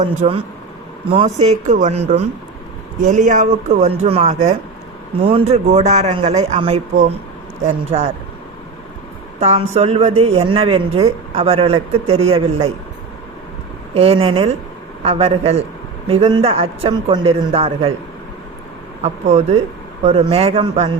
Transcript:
ஒன்றும் மோசேக்கு ஒன்றும் எலியாவுக்கு ஒன்றுமாக 3 கூடாரங்களை அமைப்போம் என்றார். தாம் சொல்வது என்னவென்று அவர்களுக்கு தெரியவில்லை. ஏனெனில் அவர்கள் மிகுந்த அச்சம் கொண்டிருந்தார்கள். அப்போது ஒரு மேகம் வந்து.